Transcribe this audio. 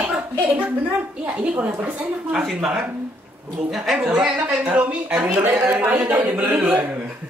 Enak beneran. Iya, ini kalau yang pedes enak banget. Asin banget. Bubuknya, bubuknya enak kayak Indomie. Eyelinernya coba dibenerin dulu.